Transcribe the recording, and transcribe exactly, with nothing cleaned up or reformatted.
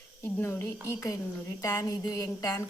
ಇದು ನೋಡಿ, ಈ ಕೈ ನೋಡಿ, ಟ್ಯಾನ್ ಇದು ಹೆಂಗೆ ಟ್ಯಾನ್.